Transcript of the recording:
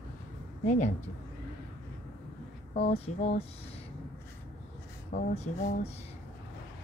ね、にゃんちゅう。ごしごし。ごしごし。